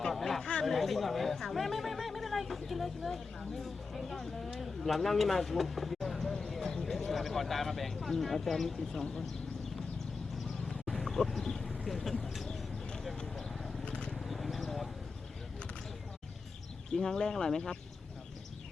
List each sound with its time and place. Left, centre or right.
0.0 s chatter: centre
0.6 s speech: centre
6.5 s clip-clop: centre
6.8 s speech: centre
10.7 s a sound: centre
11.9 s speech: centre
13.4 s a sound: centre
13.8 s vehicle: left
14.3 s a sound: centre
16.9 s speech: centre